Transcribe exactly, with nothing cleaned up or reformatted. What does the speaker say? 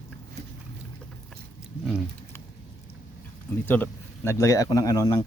Mm. Dito naglagay ako ng ano ng.